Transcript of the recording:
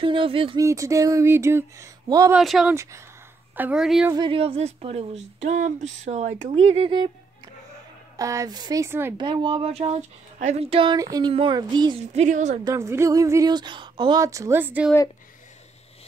With me today we'll be doing Wallbounce Challenge. I've already done a video of this, but it was dumb, so I deleted it. I've faced my bed Wallbounce Challenge. I haven't done any more of these videos. I've done video game videos a lot, so let's do it.